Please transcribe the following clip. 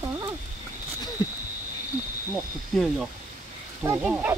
Loj tiag tiag yom. Tuag.